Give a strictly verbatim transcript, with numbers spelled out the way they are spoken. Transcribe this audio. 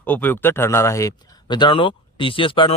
उपयुक्त ठरणार आहे. मित्रांनो, T C S.